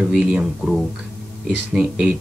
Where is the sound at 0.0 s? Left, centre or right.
Centre.